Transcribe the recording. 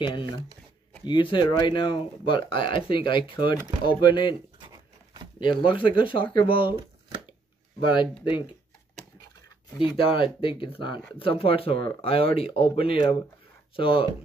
Can use it right now, but I think I could open it. It looks like a soccer ball, but I think deep down I think it's not. Some parts are, I already opened it up, so.